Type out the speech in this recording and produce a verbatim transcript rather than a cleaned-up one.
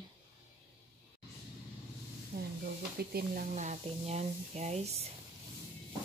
Yan, gugupitin lang natin yan, guys.